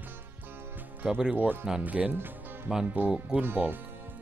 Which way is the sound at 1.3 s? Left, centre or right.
Right.